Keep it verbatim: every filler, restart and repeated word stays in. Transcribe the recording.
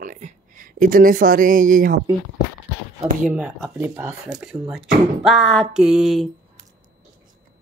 इतने सारे हैं ये यहाँ पे। अब ये मैं अपने पास रख लूँगा छुपा के।